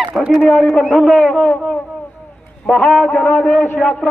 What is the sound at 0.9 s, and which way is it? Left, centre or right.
Speech, centre.